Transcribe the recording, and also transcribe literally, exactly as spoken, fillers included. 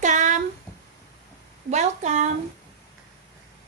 Welcome. Welcome.